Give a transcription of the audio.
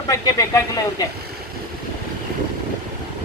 ಬಗ್ಗೆ ಬೇಕಾಗಿಲ್ಲ ಇವ್ರಿಗೆ.